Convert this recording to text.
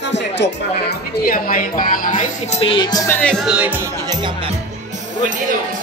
ตั้งแต่จบมหาวิทยาลัยมาหลายสิบปีก็ไม่ได้เคยมีกิจกรรมแบบ วันนี้เรา